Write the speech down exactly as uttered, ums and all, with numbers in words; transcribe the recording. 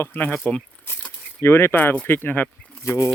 นะครับ ผม อยู่ในป่าบักพริกนะครับ อยู่